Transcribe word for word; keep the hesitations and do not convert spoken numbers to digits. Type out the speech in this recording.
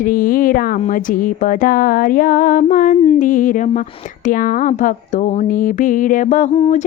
શ્રી રામજી પધાર્યા મંદિરમાં, ત્યાં ભક્તોની ભીડ બહુ.